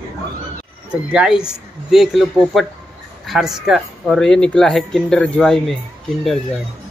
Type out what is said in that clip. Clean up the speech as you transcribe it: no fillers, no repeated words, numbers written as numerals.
तो गाइस देख लो पोपट हर्ष का, और ये निकला है किंडर जॉय में, किंडर जॉय।